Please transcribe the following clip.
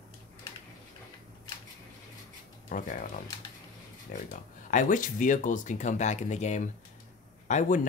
Okay, hold on. There we go. I wish vehicles can come back in the game. I would